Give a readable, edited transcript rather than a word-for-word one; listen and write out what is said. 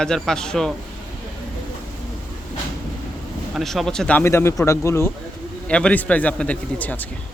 1500, মানে সব হচ্ছে দামি দামি প্রোডাক্টগুলো এভারেজ প্রাইসে আপনাদেরকে দিচ্ছি আজকে।